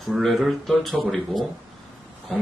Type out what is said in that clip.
굴레를 떨쳐버리고.